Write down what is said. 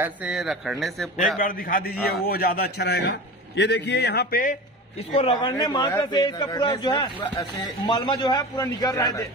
ऐसे रगड़ने से एक बार दिखा दीजिए, वो ज्यादा अच्छा रहेगा। ये देखिए यहाँ पे इसको रगड़ने मात्र से इसका पूरा जो है मलमा जो है पूरा निकल रहा है।